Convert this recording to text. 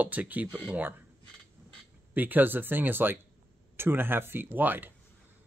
To keep it warm, because the thing is like 2.5 feet wide.